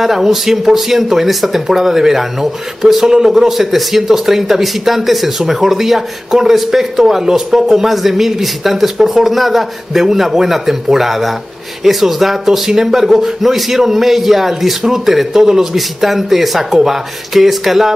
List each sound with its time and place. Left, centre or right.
0.0 s speech: centre